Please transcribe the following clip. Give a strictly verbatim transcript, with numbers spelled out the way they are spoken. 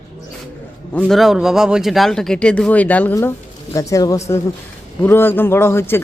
বন্ধুরা, ওর বাবা বলছে ডালটা কেটে দেবো। এই ডালগুলো, গাছের অবস্থা দেখুন, পুরো একদম বড় হচ্ছে।